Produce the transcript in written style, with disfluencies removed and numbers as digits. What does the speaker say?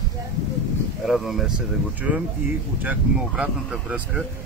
Радваме се да го чуем и очакваме обратната връзка.